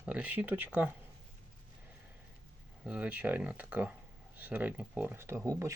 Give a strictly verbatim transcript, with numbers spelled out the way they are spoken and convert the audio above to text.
Решіточка. Звичайна така середньопориста губочка.